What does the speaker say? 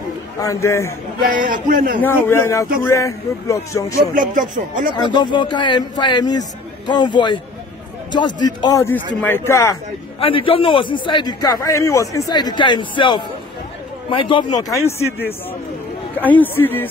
And We are in Akure now. Now we are in Akure Roadblock Junction. Roadblock Junction. And Governor Fayemi's convoy just did all this to my car. And the governor was inside the car. Fayemi was inside the car himself. My governor, can you see this? Can you see this?